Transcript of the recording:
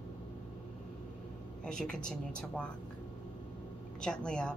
As you continue to walk gently up.